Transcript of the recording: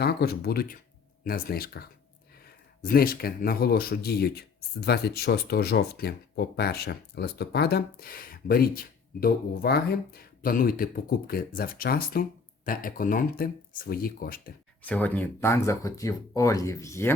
Також будуть на знижках. Знижки, наголошу, діють з 26 жовтня по 1 листопада. Беріть до уваги, плануйте покупки завчасно та економте свої кошти. Сьогодні так захотів олів'є.